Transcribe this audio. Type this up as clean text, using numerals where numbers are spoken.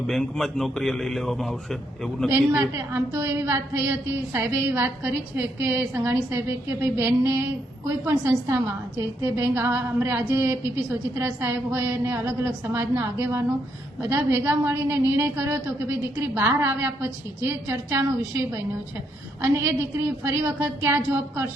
બેંકમાં જ નોકરીએ લઈ લેવામાં આવશે એવું નક્કી થયું? બેન માટે આમ તો એવી વાત થઈ હતી, સાહેબે એવી વાત કરી છે કે સંઘાણી સાહેબે કે ભાઈ, બેનને કોઈ પણ સંસ્થામાં જે રીતે બેંક, અમારે આજે પીપી સોજિત્રા સાહેબ હોય અને અલગ અલગ સમાજના આગેવાનો બધા ભેગા મળીને નિર્ણય કર્યો હતો કે ભાઈ, દીકરી બહાર આવ્યા પછી જે ચર્ચાનો વિષય બન્યો છે અને એ દીકરી ફરી વખત ક્યાં જોબ કરશે.